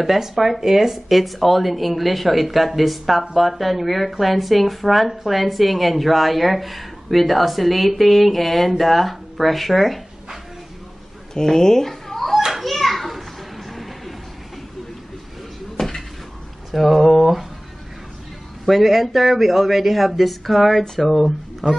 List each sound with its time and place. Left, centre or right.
0.0 s speech: centre
1.1 s a woman's voice: centre
11.3 s fowl: centre
12.6 s children playing: centre
13.7 s music: centre
15.8 s a sound: centre
16.7 s a woman's voice: centre
18.7 s a woman's voice: centre
21.1 s speech: centre